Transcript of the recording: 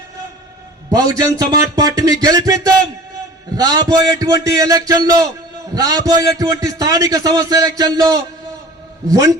బహుజన్ సమాజ్ పార్టీని గెలిపిద్దాం. రాబోయేటువంటి ఎలక్షన్లో, రాబోయేటువంటి స్థానిక సంస్థ ఎలక్షన్లో.